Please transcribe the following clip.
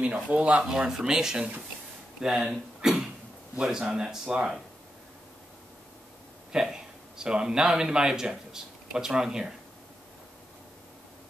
Mean a whole lot more information than what is on that slide. Okay, so now I'm into my objectives. What's wrong here?